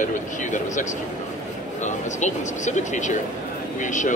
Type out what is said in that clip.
Or the queue that it was executed on. As a Vulkan-specific feature, we show